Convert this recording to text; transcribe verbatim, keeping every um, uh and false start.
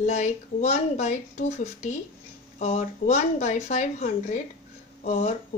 Like one by two fifty or one by five hundred or